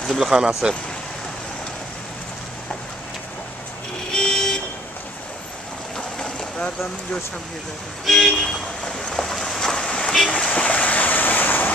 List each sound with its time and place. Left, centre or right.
0.2 s speech: centre
4.1 s vehicle: centre
5.9 s boat: centre
8.0 s vehicle: centre
10.3 s vehicle: left